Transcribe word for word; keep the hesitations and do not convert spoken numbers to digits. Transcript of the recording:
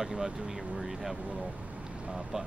Talking about doing it where you'd have a little uh, button.